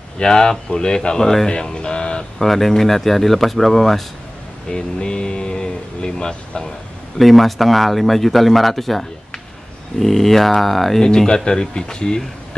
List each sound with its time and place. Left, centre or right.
0.2 s speech: centre
1.5 s music: left
2.3 s speech: centre
4.6 s speech: left
7.2 s speech: centre
11.0 s speech: centre